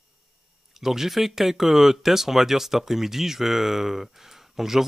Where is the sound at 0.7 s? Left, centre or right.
Centre.